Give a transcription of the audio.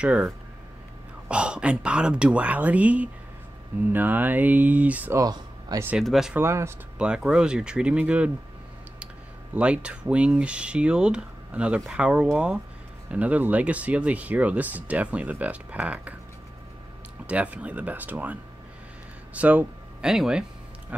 Sure. Oh, and Pot of Duality? Nice. Oh, I saved the best for last. Black Rose, you're treating me good. Lightwing Shield, another Power Wall, another Legacy of the Hero. This is definitely the best pack. Definitely the best one. So, anyway, I